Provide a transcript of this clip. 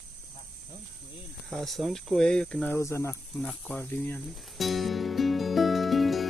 Ração de coelho. Ração de coelho que nós usamos na covinha ali.